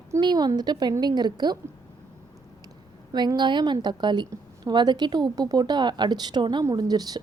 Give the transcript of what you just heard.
சட்னி வந்துட்டு பெண்டிங் இருக்குது. வெங்காயம் அண்ட் தக்காளி வதக்கிட்டு உப்பு போட்டு அடிச்சிட்டோன்னா முடிஞ்சிருச்சு.